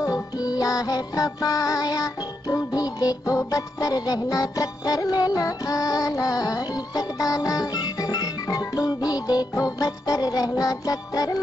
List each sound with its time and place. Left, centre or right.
0.0 s music: left